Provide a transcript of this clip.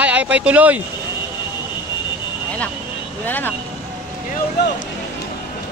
Ay, pa'y tuloy. Ayan na. Una na na.